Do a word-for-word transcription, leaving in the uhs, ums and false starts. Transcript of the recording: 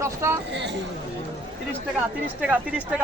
দশটা তিরিশ টাকা, তিরিশ টাকা, তিরিশ টাকা।